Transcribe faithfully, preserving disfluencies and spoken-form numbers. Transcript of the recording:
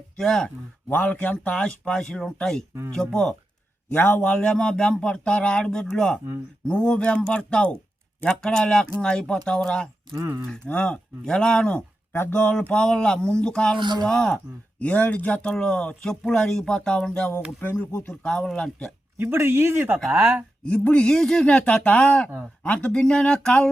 చెప్తే వాళ్ళకి ఎంత ఆశపాశలు ఉంటాయి చెప్పు. యా వాళ్ళేమో బెంపడతారు ఆడబిడ్డలు, నువ్వు బెంపడతావు, ఎక్కడా లేకుండా అయిపోతావురా. ఆ, ఎలాను పెద్దవాళ్ళు పోవల్లా. ముందు కాలంలో ఏడు జతలు చెప్పులు అరిగిపోతా ఉండే ఒక పెళ్లి కూతురు కావాలంటే. ఇప్పుడు ఈజీ తాత. ఇప్పుడు ఈజీనే తాత, అంత బిన్నైనా కాళ్ళు.